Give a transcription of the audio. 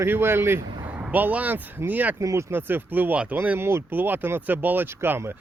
Торгівельний баланс ніяк не можуть на це впливати. Вони можуть впливати на це балачками.